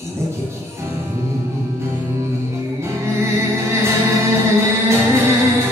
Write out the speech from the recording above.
Είναι και εκεί.